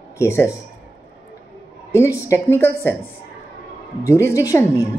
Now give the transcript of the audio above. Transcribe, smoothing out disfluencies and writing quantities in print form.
cases. In its technical sense, jurisdiction means